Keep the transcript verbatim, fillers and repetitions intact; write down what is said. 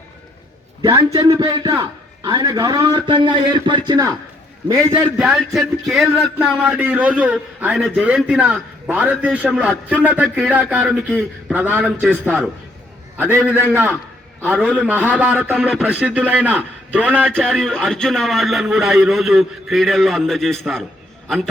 ధ్యాన్ చంద్ పేరిట ఆయన గౌరవార్థంగా ఏర్పరిచిన మేజర్ ధ్యాన్ చంద్ ఖేల్ రత్న అవార్డు ఈ రోజు ఆయన జయంతిన భారతదేశంలో అత్యున్నత క్రీడాకారునికి ప్రదానం చేస్తారు. అదేవిధంగా ఆ రోజు మహాభారతంలో ప్రసిద్ధులైన ద్రోణాచార్యు అర్జున్ అవార్డులను కూడా ఈ రోజు క్రీడల్లో అందజేస్తారు. అంత.